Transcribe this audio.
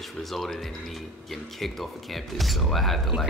Which resulted in me getting kicked off of campus. So I had to like.